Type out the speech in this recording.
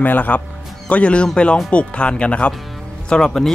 ไหมล่ะครับ ก็อย่าลืมไปลองปลูกทานกันนะครับ สำหรับวันนี้